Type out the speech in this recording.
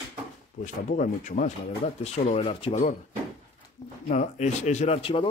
Pues tampoco hay mucho más, la verdad, es solo el archivador. Nada, es el archivador.